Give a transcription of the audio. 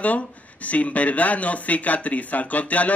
Sin verdad no cicatrizan. Conté a los